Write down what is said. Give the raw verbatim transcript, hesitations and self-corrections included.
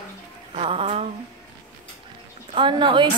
Ah. Ano, oy.